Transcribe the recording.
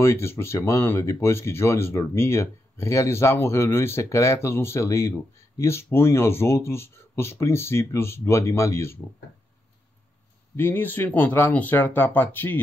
Noites por semana, depois que Jones dormia, realizavam reuniões secretas num celeiro e expunham aos outros os princípios do animalismo. De início encontraram certa apatia.